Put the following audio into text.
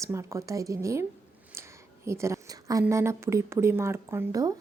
ಮಾಡ್ಕೋತಾ ಇದ್ದೀನಿ. ಈ ಥರ ಅನ್ನನ ಪುಡಿ ಪುಡಿ ಮಾಡಿಕೊಂಡು.